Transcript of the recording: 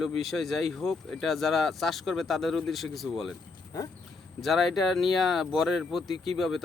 বিষয় যাই হোক, এটা যারা চাষ করবে তাদের উদ্দেশ্যে কিছু বলেন। হ্যাঁ, যারা এটা নিয়ে বরের প্রতি কিভাবে।